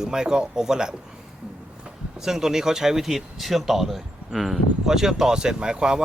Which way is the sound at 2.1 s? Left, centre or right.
Centre.